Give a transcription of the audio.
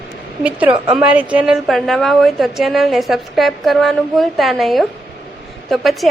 મિત્રો, અમારી ચેનલ પર નવા હોય તો ચેનલને સબસ્ક્રાઈબ કરવાનું ભૂલતા નહીં હો. તો પછી.